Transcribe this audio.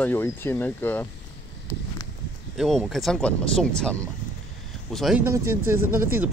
有一天那个，因为我们开餐馆的嘛，送餐嘛，我说哎，那个这是那个地址。